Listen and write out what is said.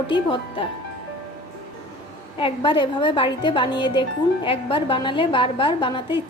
ভর্তা। একবার এভাবে বাড়িতে বানিয়ে দেখুন, একবার বানালে বারবার বানাতে।